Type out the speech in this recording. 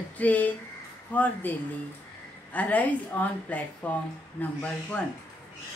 Train for Delhi arrives on platform number 1.